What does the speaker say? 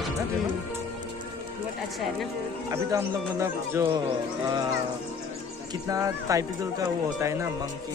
बहुत अच्छा है ना। अभी तो हम लोग मतलब जो कितना टाइपिकल का वो होता है ना, मंकी।